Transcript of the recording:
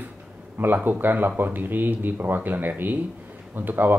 Melakukan lapor diri di perwakilan RI. Untuk awak.